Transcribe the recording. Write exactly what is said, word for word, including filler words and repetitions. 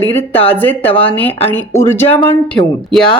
ताजे तवाने आणि ऊर्जावान ठेवून या.